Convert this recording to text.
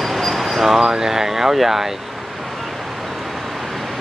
Đó, nhà hàng áo dài.